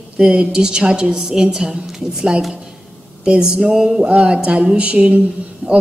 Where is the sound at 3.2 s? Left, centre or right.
Centre.